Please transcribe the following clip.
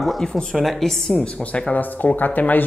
E funciona eSIM, você consegue colocar até mais